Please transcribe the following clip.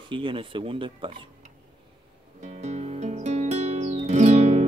En el segundo espacio.